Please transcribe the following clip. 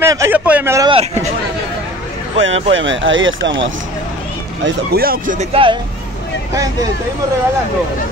Ahí apóyame a grabar. Apóyame, apóyame. Ahí estamos. Ahí está. Cuidado que se te cae. Gente, seguimos regalando.